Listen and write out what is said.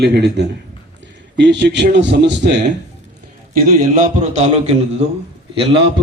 ಹೇಳಿದ್ದೇನೆ. ಈ ಶಿಕ್ಷಣ ಸಂಸ್ಥೆ ಇದು ಯಲ್ಲಾಪುರ ತಾಲೂಕಿನದ್ದು. ಯಲ್ಲಾಪುರ.